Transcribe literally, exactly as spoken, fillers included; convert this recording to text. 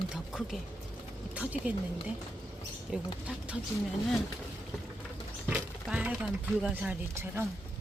더 크게 터지겠는데? 이거 딱 터지면은 빨간 불가사리처럼.